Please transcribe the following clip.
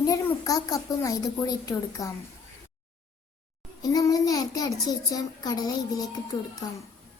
പിന്നെ ഒരു 3/4 കപ്പ് മൈദ കൂടി ഇട്ട് കൊടുക്കാം. ഇനി നമ്മൾ നേരത്തെ അടിച്ചു വെച്ച കടല ഇതിലേക്ക് ഇട്ട് കൊടുക്കാം.